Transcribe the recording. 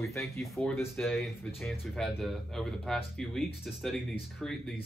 We thank you for this day and for the chance we've had to, over the past few weeks, to study these